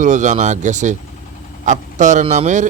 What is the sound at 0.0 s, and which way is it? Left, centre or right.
Speech, right.